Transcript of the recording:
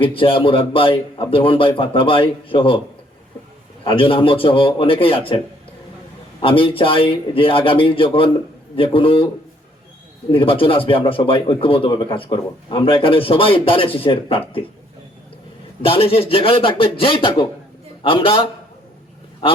চিকিৎসা মুরাদ ভাই, আব্দুর রহমান ভাই, ফাতা ভাই সহ আজন আহমদ সহ অনেকেই আছেন। আমি চাই যে আগামী যখন যে কোনো নির্বাচন আসবে আমরা সবাই ঐক্যবদ্ধভাবে কাজ করব। আমরা এখানে সবাই ধানের শীষের প্রার্থী। ধানের শীষ যেখানে থাকবে, যেই থাকুক, আমরা।